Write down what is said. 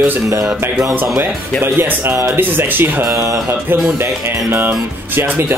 In the background somewhere. Yep. But yes, this is actually her Palemoon deck, and she asked me to